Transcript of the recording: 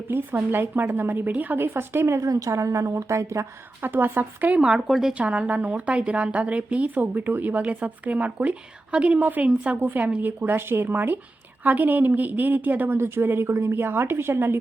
Please ಒಂದು like ಮಾಡೋದನ್ನ ಮರಿಬೇಡಿ. ಹಾಗೆ ಫಸ್ಟ್ ಟೈಮ್ ಏನಾದರೂ ನನ್ನ ಚಾನಲ್ನ ನೋಡ್ತಾ ಇದ್ದೀರಾ ಅಥವಾ ಸಬ್ಸ್ಕ್ರೈಬ್ ಮಾಡ್ಕೊಳ್ಳದೆ ಚಾನಲ್ನ ನೋಡ್ತಾ ಇದ್ದೀರಾ ಅಂತಂದರೆ, ಪ್ಲೀಸ್ ಹೋಗ್ಬಿಟ್ಟು ಇವಾಗಲೇ ಸಬ್ಸ್ಕ್ರೈಬ್ ಮಾಡ್ಕೊಳ್ಳಿ. ಹಾಗೆ ನಿಮ್ಮ ಫ್ರೆಂಡ್ಸ್ ಹಾಗೂ ಫ್ಯಾಮಿಲಿಗೆ ಕೂಡ ಶೇರ್ ಮಾಡಿ. ಹಾಗೆಯೇ ನಿಮಗೆ ಇದೇ ರೀತಿಯಾದ ಒಂದು ಜ್ಯುವೆಲರಿಗಳು ನಿಮಗೆ ಆರ್ಟಿಫಿಷಿಯಲ್ನಲ್ಲಿ.